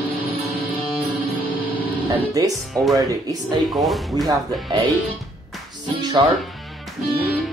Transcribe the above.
And this already is a chord. We have the A, C sharp, D,